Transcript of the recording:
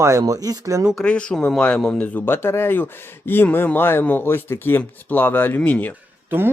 Маємо і скляну кришу, ми маємо внизу батарею, і ми маємо ось такі сплави алюмінію. Тому